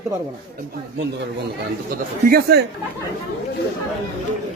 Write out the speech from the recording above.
পারবো না। বন্ধ করেন, বন্ধ করেন। ঠিক আছে।